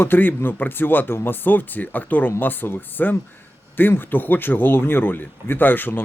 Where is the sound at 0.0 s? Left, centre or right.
Left.